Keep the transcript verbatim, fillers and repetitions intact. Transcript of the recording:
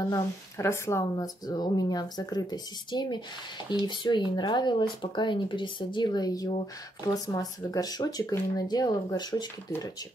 Она росла у нас, у меня в закрытой системе, и все ей нравилось, пока я не пересадила ее в пластмассовый горшочек и не наделала в горшочке дырочек.